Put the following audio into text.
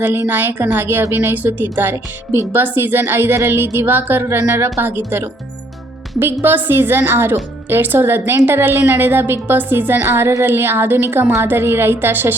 ನಾಯಕನಾಗಿ ಅಭಿನಯಿಸುತ್ತಿದ್ದಾರೆ. Big boss season 5ರಲ್ಲಿ Diwakar runner up ಆಗಿದ್ದರು. Big boss season 6. 2018ರಲ್ಲಿ ನಡೆದ big boss season 6ರಲ್ಲಿ ಆಧುನಿಕ ಮಾದರಿ ರೈತ ಶಶಿ.